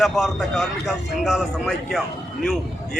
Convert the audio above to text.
భారత కార్మిక సంఘాల సమైక్య న్యూ.